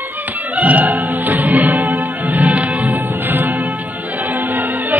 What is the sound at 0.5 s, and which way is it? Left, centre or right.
Music, right.